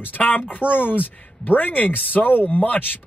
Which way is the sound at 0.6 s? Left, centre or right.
Left.